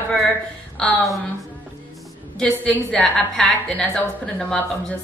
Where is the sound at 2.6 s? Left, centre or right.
Centre.